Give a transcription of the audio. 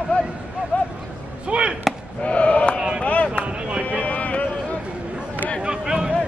Sweet! I like it.